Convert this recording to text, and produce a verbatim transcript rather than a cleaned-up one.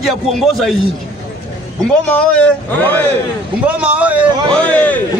Ya kuongoza hii nchi. Bungoma oye! Bungoma oye!